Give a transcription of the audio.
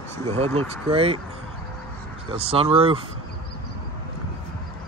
See, the hood looks great. It's got a sunroof.